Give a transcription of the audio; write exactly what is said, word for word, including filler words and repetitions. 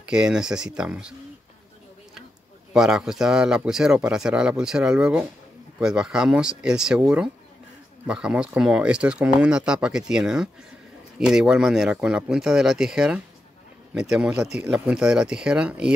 que necesitamos. Para ajustar la pulsera o para cerrar la pulsera luego, pues bajamos el seguro, bajamos como, esto es como una tapa que tiene, ¿no? Y de igual manera, con la punta de la tijera, metemos la, la punta de la tijera y